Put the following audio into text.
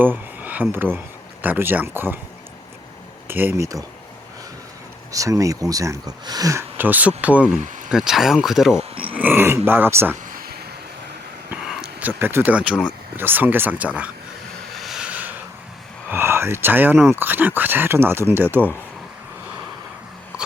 함부로 다루지 않고 개미도 생명이 공생하는 거. 저 숲은 그냥 자연 그대로 마갑산, 저 백두대간 주는 저 성계산 자락. 자연은 그냥 그대로 놔두는데도.